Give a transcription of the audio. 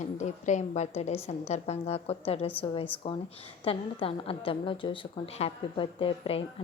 అండి. ప్రేమ్ బర్త్డే సందర్భంగా కొత్త డ్రెస్ వేసుకొని తనను తాను అద్దంలో చూసుకుంటూ హ్యాపీ బర్త్డే ప్రేమ్.